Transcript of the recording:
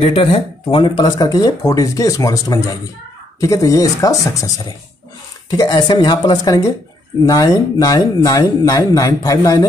Greater है तो 1 में प्लस करके ये 4 डिजिट की स्मॉलेस्ट बन जाएगी। ठीक है, तो ये इसका सक्सेसर है। ठीक है, ऐसे हम यहाँ प्लस करेंगे 9 9 9 9 9 5 9 है।